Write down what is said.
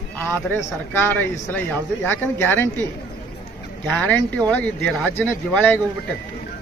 ಆದರೆ ಸರ್ಕಾರ ಈ ಸಲ ಯಾವುದು, ಯಾಕಂದ್ರೆ ಗ್ಯಾರಂಟಿ ಒಳಗೆ ರಾಜ್ಯನೇ ದಿವಾಳಿಯಾಗಿ ಹೋಗ್ಬಿಟ್ಟೆ.